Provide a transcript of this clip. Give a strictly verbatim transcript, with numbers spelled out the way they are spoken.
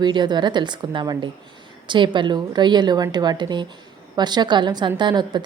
Video ద్వారా తెలుసుకుందామండి. చేపలు, రొయ్యలు వంటి వాటిని వర్షాకాలం సంతానోత్పత్తి.